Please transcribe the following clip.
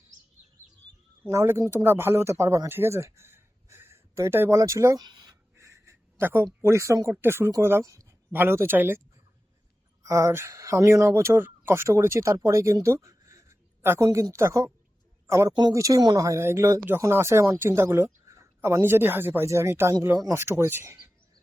না হলে কিন্তু তোমরা ভালো হতে পারবে না, ঠিক আছে? তো এটাই বলার ছিল। দেখো, পরিশ্রম করতে শুরু করে দাও ভালো হতে চাইলে। আর আমিও 9 বছর কষ্ট করেছি, তারপরে কিন্তু এখন কিন্তু দেখো আমার কোনো কিছুই মনে হয় না। এগুলো যখন আসে আমার চিন্তাগুলো, আমার নিজেরই হাসি পায় যে আমি টাইমগুলো নষ্ট করেছি।